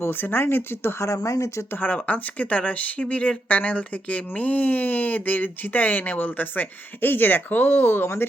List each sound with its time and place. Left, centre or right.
0.0 s speech: left
1.0 s speech: left
1.7 s speech: left
7.9 s speech: left